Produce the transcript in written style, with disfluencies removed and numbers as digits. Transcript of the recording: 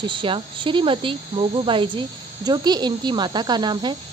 शिष्या श्रीमती मोगूबाई जी, जो कि इनकी माता का नाम है।